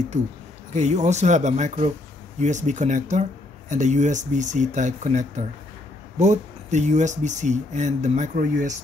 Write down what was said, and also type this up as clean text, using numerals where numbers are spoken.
2. Okay, you also have a micro USB connector and a USB-C type connector. Both the USB-C and the micro USB.